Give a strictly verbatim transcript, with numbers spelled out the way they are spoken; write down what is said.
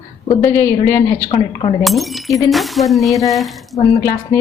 ಉದ್ದಗೆ ಈರುಳ್ಳಿಯನ್ನು ಹೆಚ್ಕೊಂಡು ಇಟ್ಕೊಂಡಿದ್ದೀನಿ. ಇದನ್ನು ಒಂದು ನೀರು ಒಂದು ಗ್ಲಾಸ್ ನೀರು.